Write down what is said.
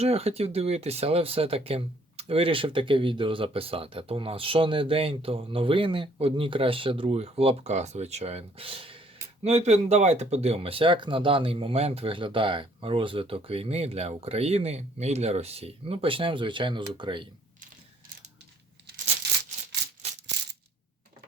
Я хотів дивитися, але все-таки вирішив таке відео записати. А то у нас що не день, то новини, одні краще других, в лапках, звичайно. Ну, відповідно, давайте подивимося, як на даний момент виглядає розвиток війни для України і для Росії. Ну, почнемо, звичайно, з України.